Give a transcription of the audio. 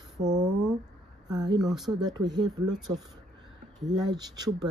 For you know, so that we have lots of large tubers.